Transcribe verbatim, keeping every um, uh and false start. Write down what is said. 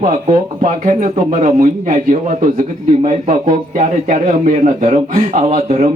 કોક પાખે ને તો મારા મુન્યા જેવા તો જગતની માલપા કોક ત્યારે ત્યારે અમે એના ધર્મ આવા ધર્મ.